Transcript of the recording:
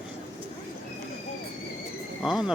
А на